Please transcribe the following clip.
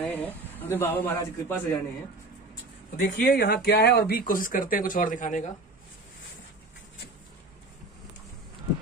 हैं, अपने बाबा महाराज की कृपा से जाने हैं। तो देखिए यहाँ क्या है और भी कोशिश करते हैं कुछ और दिखाने का।